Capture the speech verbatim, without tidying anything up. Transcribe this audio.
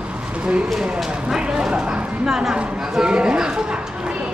Chín ba năm.